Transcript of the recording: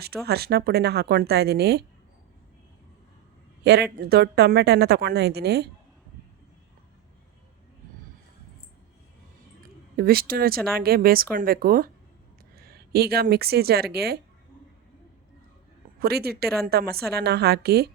ಅಷ್ಟು ಅರಿಶಿನ ಪುಡಿನ ಹಾಕ್ಕೊಳ್ತಾ ಇದ್ದೀನಿ. 2 ದೊಡ್ಡ ಟೊಮೆಟೊನ ತಗೊಂಡಿದ್ದೀನಿ. ಇವಿಷ್ಟನ್ನು ಚೆನ್ನಾಗಿ ಬೇಯಿಸ್ಕೊಳ್ಬೇಕು. ಈಗ ಮಿಕ್ಸಿ ಜಾರ್ಗೆ ಹುರಿದಿಟ್ಟಿರೋಂಥ ಮಸಾಲಾನ ಹಾಕಿ.